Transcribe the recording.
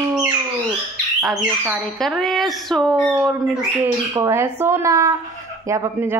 अब ये सारे कर रहे हैं शोर मिलके, इनको है सोना। ये आप अपने।